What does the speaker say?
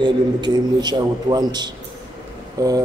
Limbi ke imwisha I would want.